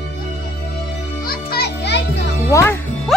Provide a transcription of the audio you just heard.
What?